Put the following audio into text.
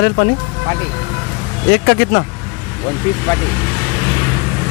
नारियल पानी? पाटी। एक का कितना? 1 पीस पाटी।